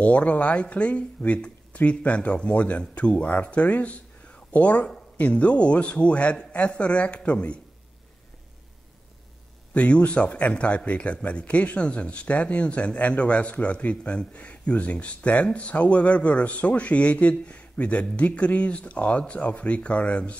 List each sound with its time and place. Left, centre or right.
0.0 s speech: left
9.8 s speech: left